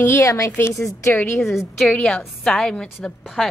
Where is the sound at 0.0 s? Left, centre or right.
Left.